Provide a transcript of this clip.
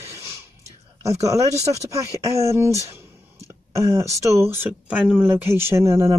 I've got a load of stuff to pack and store, so find them a location and an